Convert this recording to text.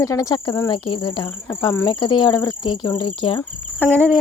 എന്നിട്ടാണ് ചക്ക നന്നാക്കിയത് കേട്ടോ. അപ്പോൾ അമ്മയൊക്കെ ദേ അവിടെ വൃത്തിയാക്കിക്കൊണ്ടിരിക്കുക. അങ്ങനെ ദേ.